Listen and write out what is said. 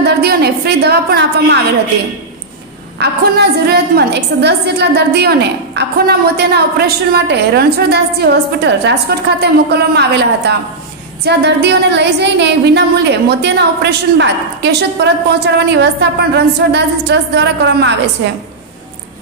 દર્દીઓને ફ્રી દવા પણ આપવામાં આવેલ હતી. આંખોના જરૂરિયાતમંદ 110 જેટલા દર્દીઓને આંખોના મોતિયાના ઓપરેશન માટે રણછોડદાસજી હોસ્પિટલ રાજકોટ ખાતે મોકલવામાં આવેલા હતા, જ્યાં દર્દીઓને લઈ જઈને વિનામૂલ્યે મોતિયાના ઓપરેશન બાદ કેશોદ પરત પહોંચાડવાની વ્યવસ્થા પણ રણછોડદાસજી ટ્રસ્ટ દ્વારા કરવામાં આવે છે.